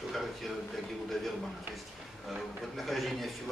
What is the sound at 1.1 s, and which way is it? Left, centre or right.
Speech, centre.